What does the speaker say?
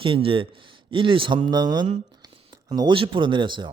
이제 1, 2, 3등은 한 50% 내렸어요.